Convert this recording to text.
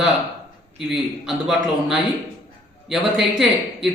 ఇవి అందుబాటులో ఉన్నాయి. ఎవరికైతే ఈ